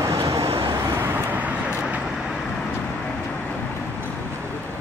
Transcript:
(no speech)